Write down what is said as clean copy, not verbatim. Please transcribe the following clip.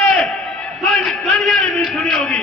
तो इन दुनिया ने भी सुनी होगी।